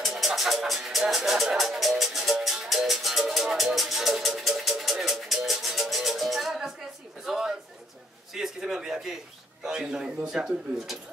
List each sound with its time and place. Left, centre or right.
0.0 s music: centre
7.2 s a sound: centre
8.3 s a man's voice: centre